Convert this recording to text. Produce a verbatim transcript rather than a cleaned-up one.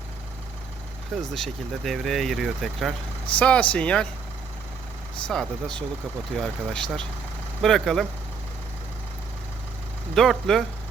Hızlı şekilde devreye giriyor tekrar. Sağ sinyal. Sağda da solu kapatıyor arkadaşlar. Bırakalım. Dörtlü.